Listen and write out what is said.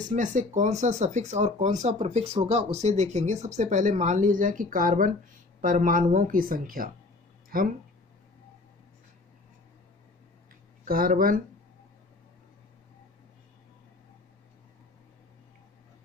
इसमें से कौन सा सफिक्स और कौन सा प्रीफिक्स होगा उसे देखेंगे। सबसे पहले मान लीजिए कि कार्बन परमाणुओं की संख्या, हम कार्बन।